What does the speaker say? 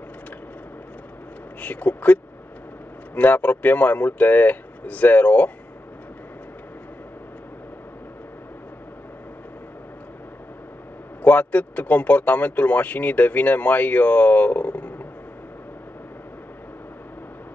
Și cu cât ne apropiem mai mult de 0, cu atât comportamentul mașinii devine mai